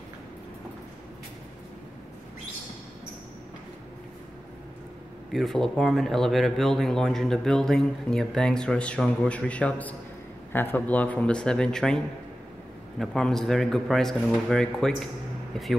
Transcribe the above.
Beautiful apartment, elevator building, laundry in the building, near banks, restaurant, grocery shops, half a block from the 7 train. An apartment is very good price, gonna go very quick. If you